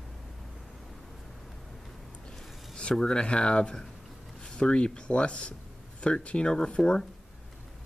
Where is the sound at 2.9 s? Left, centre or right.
Left.